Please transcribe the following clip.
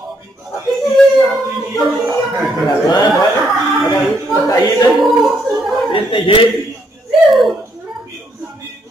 Gravando, olha, olha aí, a saída. Vê se tem jeito.